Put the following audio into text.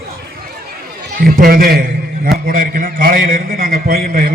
இப்பொழுது நான் கூட இருக்கணும். காலையிலிருந்து நாங்கள் போகின்ற.